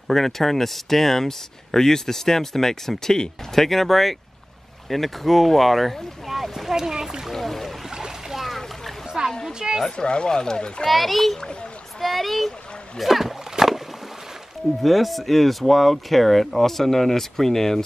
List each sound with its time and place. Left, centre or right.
0.1 s speech: centre
3.6 s speech: centre
6.7 s speech: centre
7.3 s speech: centre
8.3 s splash: centre
9.2 s a sound: right
9.5 s a woman's voice: right
9.8 s speech: left
10.9 s speech: centre
12.0 s a sound: centre
13.0 s a sound: centre
14.8 s speech: centre